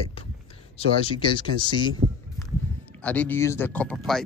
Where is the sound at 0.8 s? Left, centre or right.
Centre.